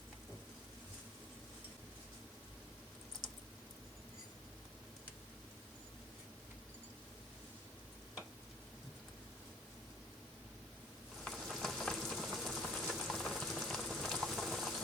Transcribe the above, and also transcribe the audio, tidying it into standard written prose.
(no speech)